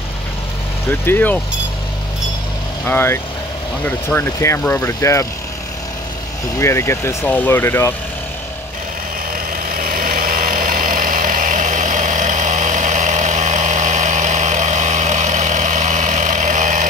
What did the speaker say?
Good deal. All right, I'm gonna turn the camera over to Deb because we had to get this all loaded up.